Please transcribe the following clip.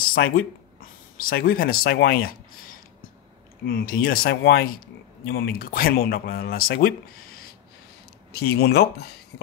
Side whip hay là side nhỉ? Ừ, thì như là side nhưng mà mình cứ quen mồm đọc là side whip. Thì nguồn gốc.